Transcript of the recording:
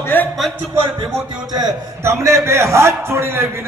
એક મંચ ઉપર ભેગું થયું છે. તમને બે હાથ જોડીને.